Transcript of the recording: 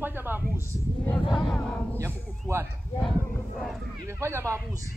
Nimefanya maamuzi ya kukufuata. Nimefanya maamuzi.